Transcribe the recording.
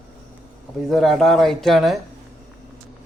അപ്പോൾ ഇതൊരു അടാർ ഐറ്റാണ്.